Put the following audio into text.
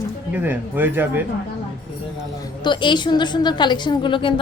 ঠিক আছে, হয়ে যাবে। তো এই সুন্দর সুন্দর কালেকশনগুলো কিন্তু।